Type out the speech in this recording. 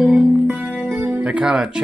That kind of